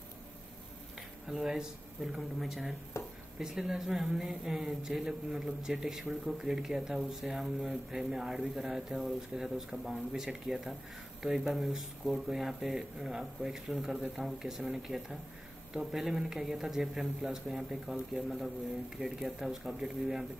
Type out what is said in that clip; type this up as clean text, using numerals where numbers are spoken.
Hello guys, welcome to my channel. पिछले class में हमने जे टेक्स्ट फील्ड को क्रिएट किया था, उसे हम फ्रेम में ऐड भी कराया था और उसके साथ उसका बाउंड भी सेट किया था। तो एक बार मैं उस कोड को यहाँ पे आपको एक्सप्लेन कर देता हूँ कैसे मैंने किया था। तो पहले मैंने क्या किया था, जे फ्रेम क्लास को यहाँ पे कॉल किया, मतलब क्रिएट किया था, उसका ऑब्जेक्ट भी यहाँ पे।